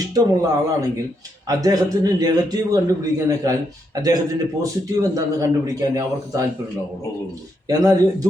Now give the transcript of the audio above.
ഇഷ്ടമുള്ള ആളാണെങ്കിൽ അദ്ദേഹത്തിന്റെ നെഗറ്റീവ് കണ്ടുപിടിക്കാനേക്കാൾ അദ്ദേഹത്തിന്റെ പോസിറ്റീവ് എന്താണെന്ന് കണ്ടുപിടിക്കാൻ അവർക്ക് താല്പര്യം ഉണ്ടാവുള്ളൂ. എന്നാൽ ഇത്.